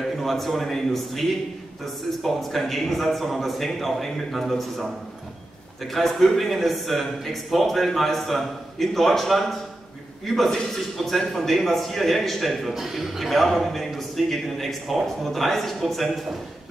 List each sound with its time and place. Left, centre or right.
0.0 s a man's voice: centre
2.2 s a man's voice: centre
5.9 s a man's voice: centre